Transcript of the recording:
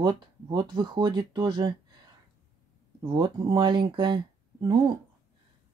Вот выходит тоже. Вот маленькая. Ну,